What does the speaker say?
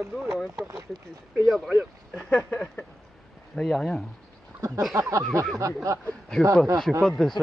Abdos et en même temps pour tes cuisses. Regarde, regarde. Là, il n'y a rien. Je vais pas te.